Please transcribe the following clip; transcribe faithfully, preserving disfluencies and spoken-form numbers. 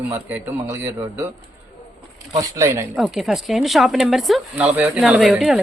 Market, Mangalagiri road, first line అండి. Okay, first line, shop numbers నలభై ఒకటి. నలభై ఒకటి.